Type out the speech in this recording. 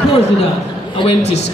Of course he does. I went to